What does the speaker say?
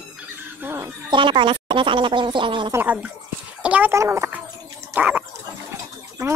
Sira na po. Nasa ano na po yung CR ngayon, nasa loob. Tigyawat ko na mumutok. Kawawa. Mahal.